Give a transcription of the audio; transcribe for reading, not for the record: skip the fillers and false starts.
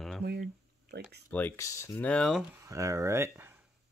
Weird. Blake Snell. All right.